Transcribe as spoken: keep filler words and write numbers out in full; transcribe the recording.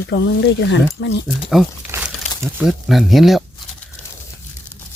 อีกดอกหนึงเด้ออยู่หันมานี่ เออเอา เปิดเปิดนั่นเห็นแล้ว